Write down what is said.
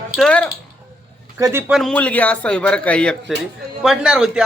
तर कधी पण मुलगी असावी बरं का, एक तरी पडणार होती.